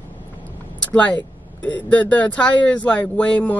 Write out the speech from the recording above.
Like, the attire is like way more.